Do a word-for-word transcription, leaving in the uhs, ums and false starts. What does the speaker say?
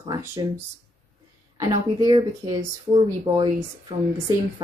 Classrooms. And I'll be there because four wee boys from the same.